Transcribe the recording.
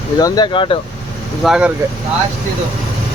ಇದೊಂದೇ ಘಾಟು ಸಾಗರ್ಗೆ. ಲಾಸ್ಟ್ ಇದು.